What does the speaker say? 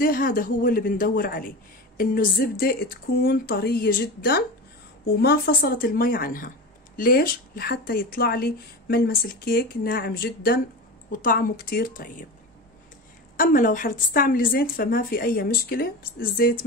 هذا هو اللي بندور عليه، إنه الزبدة تكون طرية جدا وما فصلت المي عنها. ليش؟ لحتى يطلع لي ملمس الكيك ناعم جدا وطعمه كتير طيب. أما لو حتستعملي زيت فما في أي مشكلة، الزيت.